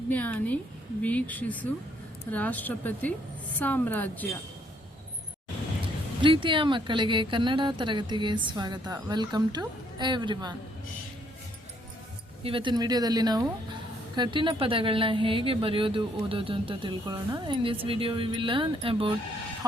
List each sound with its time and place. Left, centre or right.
0.1 s a woman's voice: centre
5.8 s a woman's voice: centre
12.4 s a woman's voice: centre